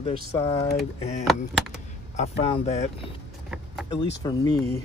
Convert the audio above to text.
Other side, and I found that, at least for me,